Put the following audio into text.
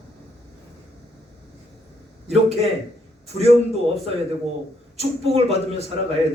이렇게 두려움도 없어야 되고 축복을 받으며 살아가야.